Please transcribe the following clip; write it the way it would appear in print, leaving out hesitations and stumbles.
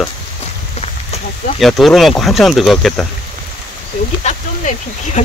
봤어? 야, 도로 맞고 한참 더 걷겠다. 여기 딱 좋네, 비피하기.